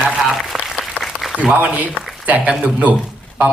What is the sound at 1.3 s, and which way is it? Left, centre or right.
A man's voice, right.